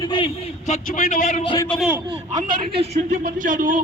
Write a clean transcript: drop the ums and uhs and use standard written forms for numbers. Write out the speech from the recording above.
చచ్చిపోయిన వారిని సైతము అందరినీ శుద్ధిపరిచాడు.